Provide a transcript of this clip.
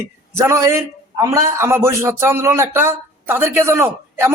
যেন এর আমরা আমার বৈষম্য ছাত্র আন্দোলন একটা তাদেরকে যেন এমন।